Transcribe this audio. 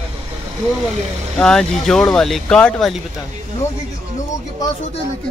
जोड़ वाले हैं। हाँ जी, जोड़ वाली, काट वाली पतंग। लोगों के पास होते हैं लेकिन।